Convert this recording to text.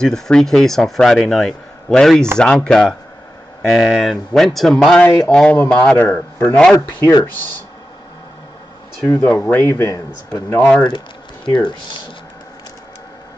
Do the free case on Friday night. Larry Csonka, and went to my alma mater, Bernard Pierce, to the Ravens. Bernard Pierce.